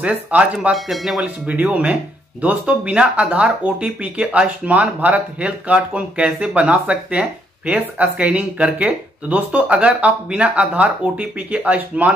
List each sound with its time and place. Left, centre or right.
0.0 s speech: right
0.6 s speech: centre
1.2 s speech: right